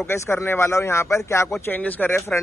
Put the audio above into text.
Showcase करने वाला हूँ यहाँ पर क्या कुछ चेंजेस कर रहे हैं फ्रंट।